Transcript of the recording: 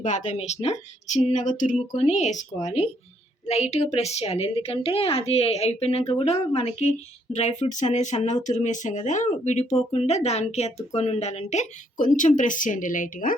బాదం వేసిన చిన్నగా తురుముకొని వేసుకోవాలి. లైట్గా ప్రెస్ చేయాలి, ఎందుకంటే అది అయిపోయినాక కూడా మనకి డ్రై ఫ్రూట్స్ అనేది సన్నగా తురిమేస్తాం కదా, విడిపోకుండా దానికి అతుక్కొని ఉండాలంటే కొంచెం ప్రెస్ చేయండి లైట్గా.